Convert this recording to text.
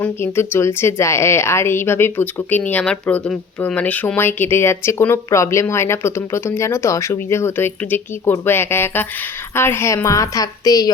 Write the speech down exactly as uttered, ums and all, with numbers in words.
কিন্তু চলছে যায়। আর এইভাবেই পুচকুকে নিয়ে আমার মানে সময় কেটে যাচ্ছে, কোনো প্রবলেম হয় না। প্রথম প্রথম জানো তো অসুবিধে হতো একটু যে কী করবো একা একা। আর হ্যাঁ, মা থাকতে এই।